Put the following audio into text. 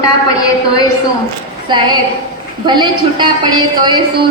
પડીએ તોય શું સાહેબ, ભલે છૂટા પડીએ તોય શું.